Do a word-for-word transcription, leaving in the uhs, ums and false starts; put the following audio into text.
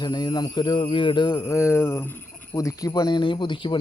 നമുക്കൊരു വീട് പുതുക്കി പണിയണമെങ്കിൽ പുതുക്കി പണി.